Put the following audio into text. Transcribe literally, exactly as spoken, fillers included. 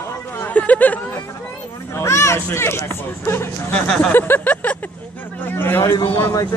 Oh, you guys should get that close. Not even one like that.